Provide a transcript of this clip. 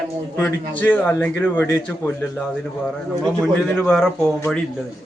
പിടിച്ച് അല്ലെങ്കിൽ വെടിവെച്ച് കൊല്ലല്ല, അതിന് വേറെ നമ്മളെ മുന്നിൽ ഇതിന് വേറെ പോകാൻ വഴി ഇല്ല ഇതിന്.